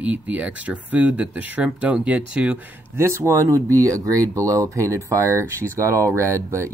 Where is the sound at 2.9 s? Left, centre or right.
Right.